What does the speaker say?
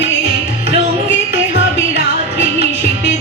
লঙ্ঘিতে হবে রাত্রি নিশীথে।